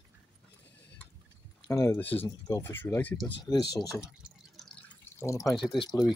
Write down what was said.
I know this isn't goldfish related, but it is sort of. I want to paint it this bluey